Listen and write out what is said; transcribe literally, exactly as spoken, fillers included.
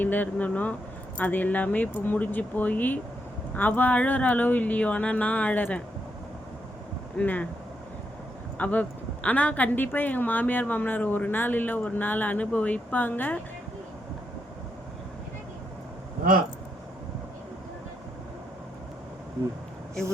இருந்தனோ அது எல்லாமே இப்போ முடிஞ்சு போய் அவள் அழுறாளோ இல்லையோ, ஆனால் நான் அழறேன். என்ன அவள், ஆனால் கண்டிப்பாக எங்கள் மாமியார் மாமனார் ஒரு நாள் இல்லை ஒரு நாள் அனுபவிப்பாங்க. ஆ. ம்.